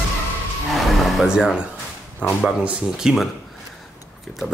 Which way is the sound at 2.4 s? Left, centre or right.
Centre.